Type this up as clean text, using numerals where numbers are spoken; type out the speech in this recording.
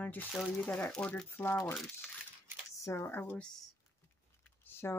Wanted to show you that I ordered flowers. So I was so.